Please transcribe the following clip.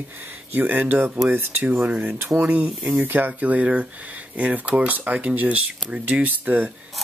You end up with 220 in your calculator, and of course I can just reduce the